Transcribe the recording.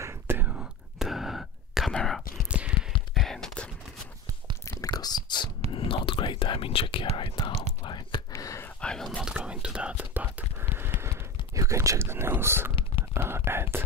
To the camera. And because it's not great time in Czechia right now, like I will not go into that, but you can check the news at.